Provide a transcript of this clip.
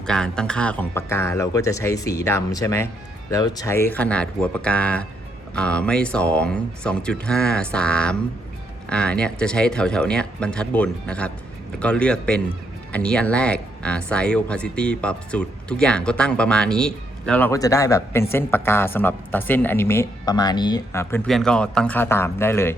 การตั้งค่าของปากกาเราก็จะใช้สีดำใช่ไหม แล้วใช้ขนาดหัวปากกาไม่ 2 2.5 3เนี่ยจะใช้แถวแถวๆเนี้ยบรรทัดบนนะครับ แล้วก็เลือกเป็นอันนี้อันแรกsize opacity ปรับสุดทุกอย่างก็ตั้งประมาณนี้ แล้วเราก็จะได้แบบเป็นเส้นปากกาสำหรับตัดเส้นอนิเมะประมาณนี้เพื่อนๆก็ตั้งค่าตามได้เลย